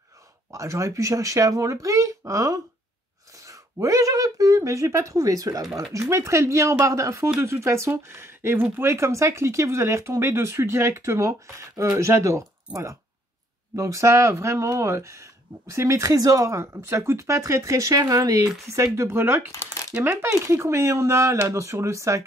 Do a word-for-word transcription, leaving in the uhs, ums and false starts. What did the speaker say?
J'aurais pu chercher avant le prix, hein. Oui, j'aurais pu, mais je n'ai pas trouvé ceux-là. Je vous mettrai le lien en barre d'infos de toute façon. Et vous pourrez comme ça cliquer, vous allez retomber dessus directement. Euh, j'adore, voilà. Donc ça, vraiment, euh, c'est mes trésors. Hein. Ça coûte pas très très cher, hein, les petits sacs de breloques. Il n'y a même pas écrit combien il y en a là dans, sur le sac.